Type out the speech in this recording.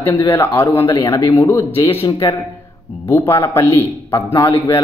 18,683, Jayashankar Bhupalpally 14,000.